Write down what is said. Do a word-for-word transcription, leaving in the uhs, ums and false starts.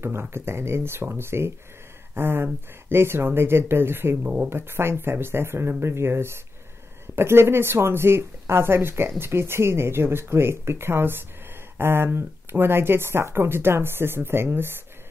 Supermarket then in Swansea. Um, later on they did build a few more, but Finefair was there for a number of years. But living in Swansea as I was getting to be a teenager was great because um, when I did start going to dances and things,